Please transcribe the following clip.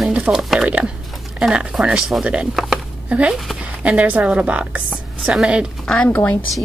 Need to fold. There we go. And that corner's folded in. Okay, and there's our little box. So I'm going to